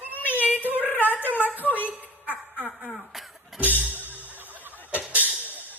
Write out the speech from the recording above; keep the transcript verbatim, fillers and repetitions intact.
มีธุระจะมาคุยอ่ะอ่ะอ่ะ